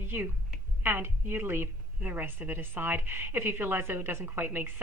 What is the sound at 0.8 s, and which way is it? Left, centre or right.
A woman's voice, right.